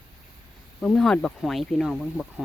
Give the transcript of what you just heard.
เบิ่งมีฮอดบักหอยพี่น้องเบิ่งบักหอย